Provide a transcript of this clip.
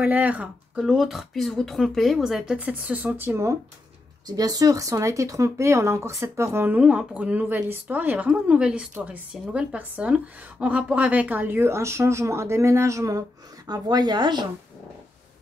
Colère que l'autre puisse vous tromper. Vous avez peut-être ce sentiment. Bien sûr, si on a été trompé, on a encore cette peur en nous, hein, pour une nouvelle histoire. Il y a vraiment une nouvelle histoire ici, une nouvelle personne en rapport avec un lieu, un changement, un déménagement, un voyage.